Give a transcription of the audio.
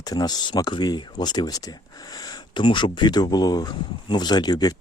На смакові властивості. Тому, щоб відео було, ну, взагалі об'єкт.